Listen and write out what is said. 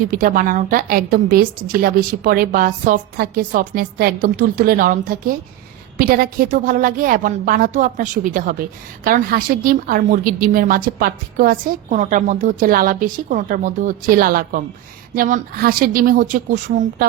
পিঠা বানানোটা একদম বেস্ট। জিলা বেশি পড়ে বা সফট থাকে, সফটনেসটা একদম তুলতুলে নরম থাকে। পিঠাটা খেতেও ভালো লাগে এবং বানাতেও আপনার সুবিধা হবে। কারণ হাঁসের ডিম আর মুরগির ডিমের মাঝে পার্থক্য আছে, কোনোটার মধ্যে হচ্ছে লালা বেশি, কোনোটার মধ্যে হচ্ছে লালা কম। যেমন হাঁসের ডিমে হচ্ছে কুসুমটা